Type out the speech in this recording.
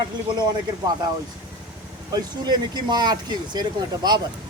আটলি বলে অনেকের বাধা হয়েছে, ওই চুলে নাকি মা আটকে গেছে, এরকম একটা ভাব আর কি।